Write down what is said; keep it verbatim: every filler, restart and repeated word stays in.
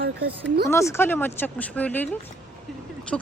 Arkasını. Bu nasıl kalem açacakmış böyle Elif? Çok.